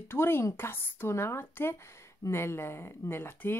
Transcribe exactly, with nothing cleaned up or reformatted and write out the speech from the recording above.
Incastonate nel, nella tela.